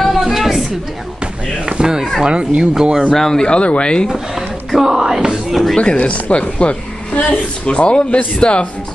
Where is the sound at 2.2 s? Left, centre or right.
Right.